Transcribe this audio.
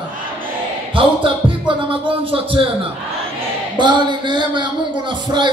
Hautapigwa na magonjwa tena, bali neema ya Mungu na furaha.